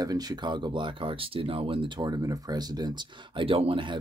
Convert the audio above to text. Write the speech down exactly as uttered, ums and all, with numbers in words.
Chicago Blackhawks did not win the Tournament of Presidents. I don't want to have